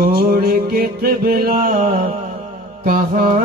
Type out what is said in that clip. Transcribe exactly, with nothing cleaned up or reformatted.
छोड़ के क़िबला कहाँ।